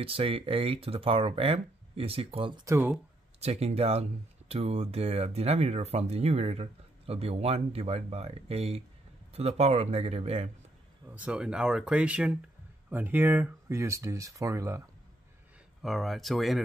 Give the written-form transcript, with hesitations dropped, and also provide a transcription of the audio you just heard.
Let's say a to the power of m is equal to, taking down to the denominator from the numerator, it'll be 1 divided by a to the power of negative m. So in our equation on here, we use this formula. All right, so we ended